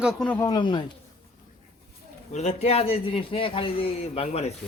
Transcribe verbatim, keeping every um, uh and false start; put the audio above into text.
কোনো প্রবলেম নাই। ওটা তো টেয়া যে জিনিস নিয়ে খালি যে বাং বানাইছে।